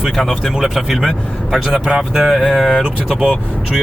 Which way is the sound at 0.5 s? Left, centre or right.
Centre.